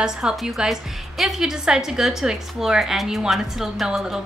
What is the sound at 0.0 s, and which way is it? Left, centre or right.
A woman's voice, centre.